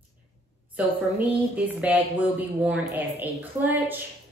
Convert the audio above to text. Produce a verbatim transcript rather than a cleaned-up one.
So for me, this bag will be worn as a clutch.